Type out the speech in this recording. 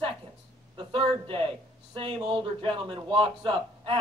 Seconds. The third day, same older gentleman walks up,